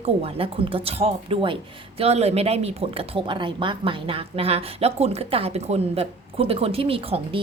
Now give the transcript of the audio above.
กลัวและคุณก็ชอบด้วย ก็เลยไม่ได้มีผลกระทบอะไรมากมายนักนะคะ แล้วคุณก็กลายเป็นคนแบบคุณเป็นคนที่มีของดี